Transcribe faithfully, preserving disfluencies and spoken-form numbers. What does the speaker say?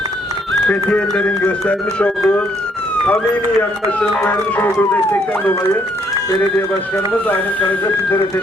Fethiyelilerin göstermiş olduğu samimi yaklaşım, vermiş olduğu destekten dolayı Belediye Başkanımız Alim Karaca sizlere teşekkür.